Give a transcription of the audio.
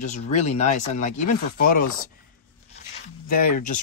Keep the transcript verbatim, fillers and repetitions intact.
Just really nice. And like even for photos, they're just